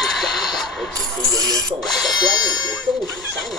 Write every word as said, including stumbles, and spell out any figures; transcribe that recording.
家长和执勤人员送来的端午节粽子香。